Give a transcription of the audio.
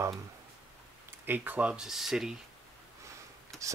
8 clubs is city.